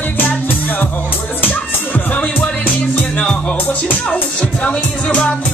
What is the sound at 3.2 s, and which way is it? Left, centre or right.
Music, centre.